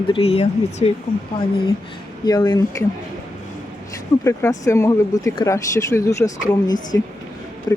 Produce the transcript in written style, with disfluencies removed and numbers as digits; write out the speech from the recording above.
Андрія від цієї компанії ялинки. Ну, прикраси могли бути краще, щось дуже скромні ці.